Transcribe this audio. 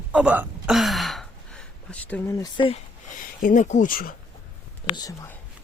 Оба! Бачите, в мене все і на кучу. Нажимаю.